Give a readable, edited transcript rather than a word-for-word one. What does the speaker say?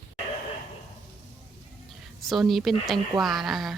โซนนี้เป็นแตงกวานะคะ